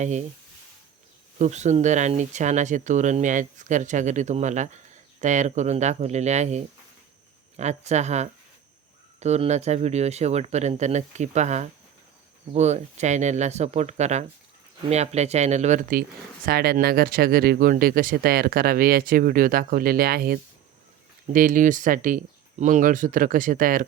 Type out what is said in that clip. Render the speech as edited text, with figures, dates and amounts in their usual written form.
आहे. खूप सुंदर आणि छान असे तोरण मी आज घरच्या घरी तुम्हाला तयार करून दाखवलेले आहे. आजचा हा तोरणाचा व्हिडिओ शेवटपर्यंत नक्की पहा व चॅनलला सपोर्ट करा. मी आपल्या चॅनलवरती साड्यांना घरच्या घरी गोंडे कसे तयार करावे याचे व्हिडिओ दाखवलेले आहेत. डेली यूजसाठी मंगळसूत्र कसे तयार.